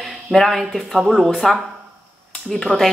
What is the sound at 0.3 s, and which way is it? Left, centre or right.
Speech, centre.